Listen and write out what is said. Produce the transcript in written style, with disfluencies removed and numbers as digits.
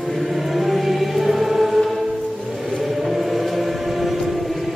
(no speech)